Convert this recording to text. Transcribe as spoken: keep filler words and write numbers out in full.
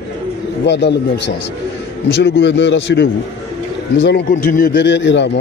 Va dans le même sens. Monsieur le gouverneur, rassurez-vous, nous allons continuer derrière Irama.